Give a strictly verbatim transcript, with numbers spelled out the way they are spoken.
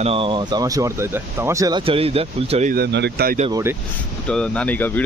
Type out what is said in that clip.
ನಾನು ತಮಾಷೆ ಮಾಡ್ತಾ ಇದ್ದೆ, ತಮಾಷೆ ಎಲ್ಲ ಚಳಿ ಇದೆ, ಫುಲ್ ಚಳಿ ಇದೆ, ನಡುಗ್ತಾ ಇದೆ ಬಾಡಿ. ಬಟ್ ನಾನೀಗ ವಿಡಿಯೋ.